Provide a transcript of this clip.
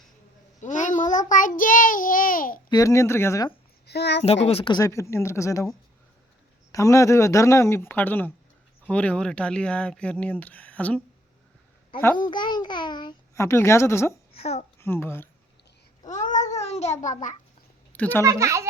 नाही, मला पाहिजे हे. पेरणी यंत्र घ्यायचं का? हा, असं. दाखव कसं कसं आहे पेरणी यंत्र, कसं आहे दाखव. थांब ना, ते धर ना, मी काढतो ना. हो रे, हो रे, टाली आहे, पेरणी यंत्र आहे, अजून? अजून काय काय आहे? आपल्याला घ्यायचं तसं? हो. बरं. मला घेऊन द्या बाबा. ते चालू. काय?